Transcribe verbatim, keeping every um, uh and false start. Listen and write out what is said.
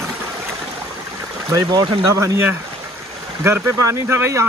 भाई बहुत ठंडा पानी है। घर पे पानी था भाई, यहाँ।